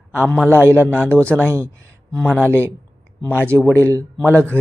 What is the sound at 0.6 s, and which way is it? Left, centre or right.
Speech, right.